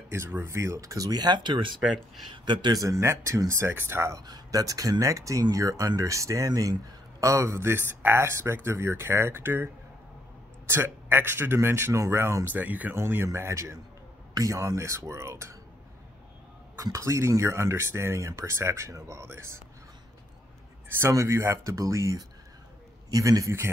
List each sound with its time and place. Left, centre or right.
0.1 s speech: right
2.7 s a man's voice: right
4.3 s a man's voice: right
10.7 s a man's voice: right
12.5 s speech: right
12.9 s a man's voice: right
16.7 s a man's voice: right
21.1 s a man's voice: right